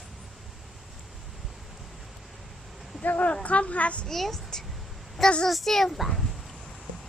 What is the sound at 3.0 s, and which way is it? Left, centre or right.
Speech, left.